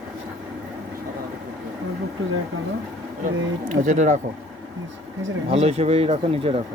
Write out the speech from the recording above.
অল্প একটু যায় কালো। আচ্ছা, এটা রাখো। নিচে রাখো। ভালো হিসেবেই রাখো, নিচে রাখো।